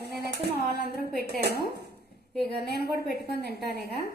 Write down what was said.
నేనైతే మా వాళ్ళందరికీ పెట్టాను. ఇక నేను కూడా పెట్టుకొని తింటాను. ఇక.